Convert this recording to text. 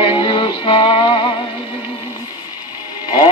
You sigh.